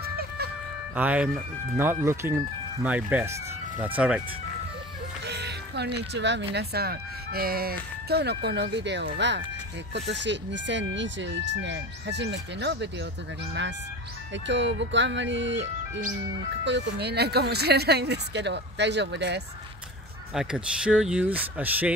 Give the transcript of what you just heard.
I'm not looking my best. That's all right. こんにちは、皆さん。今日のこのビデオは、今年2021年初めてのビデオとなります。今日僕あんまり、かっこよく見えないかもしれないんですけど、大丈夫です。 I could sure use a shave.